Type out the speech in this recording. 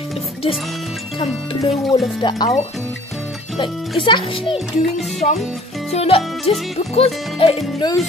If this can blow all of that out. Like, it's actually doing some. So like, just because it knows.